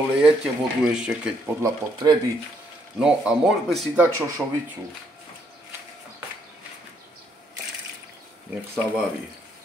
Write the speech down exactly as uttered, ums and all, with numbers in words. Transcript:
Lejete vodu ešte, keď podľa potreby. No a môžeme si dať šošovicu. Nech sa varí.